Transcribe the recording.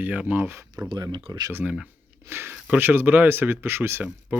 Я мав проблеми, коротше, з ними. Коротше, розбираюся, відпишуся.